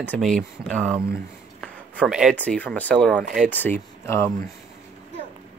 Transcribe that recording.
To me from Etsy, from a seller on Etsy.